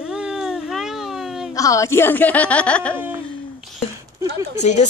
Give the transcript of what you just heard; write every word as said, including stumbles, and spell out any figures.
Ờ, chưa kìa. See this?